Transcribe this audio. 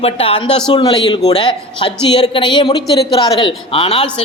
அந்த சூழ்நிலையில் கூட ஹஜ் ஏற்கனவே முடித்திருக்கிறார்கள். ஆனால்